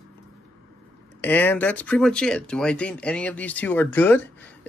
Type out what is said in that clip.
And that's pretty much it. Do I think any of these two are good?